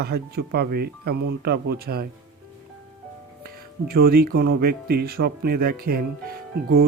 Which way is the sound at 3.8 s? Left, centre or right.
Right.